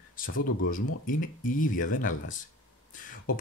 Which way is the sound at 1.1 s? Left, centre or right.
Left.